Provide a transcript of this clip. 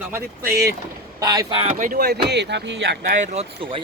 2014ตายฝากไว้ด้วยพี่ ถ้าพี่อยากได้รถสวย